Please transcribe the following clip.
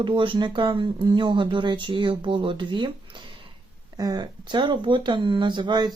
Художника, в нього, до речі, їх було дві. Ця робота називається.